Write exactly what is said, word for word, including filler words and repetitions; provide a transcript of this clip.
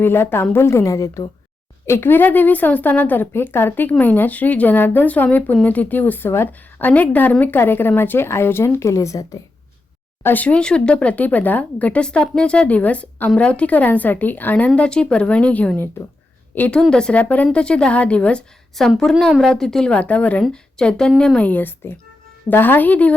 देवीला तांबूल देण्यात येतो. एकविरा देवी संस्थानातर्फे कार्तिक महिन्यात श्री जनार्दन स्वामी पुण्यतिथी उत्सवात अनेक धार्मिक कार्यक्रमाचे आयोजन केले जाते. अश्विन शुद्ध प्रतिपदा घटस्थापनेचा दिवस अमरावतीकरांसाठी आनंदाची पर्वणी घेऊन येतो. येथून दसऱ्यापर्यंतचे दहा दिवस संपूर्ण अमरावतीतील वातावरण चैतन्यमयी असते. दहाही दिवस.